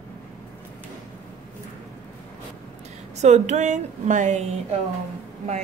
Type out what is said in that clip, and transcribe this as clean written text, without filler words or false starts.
So doing my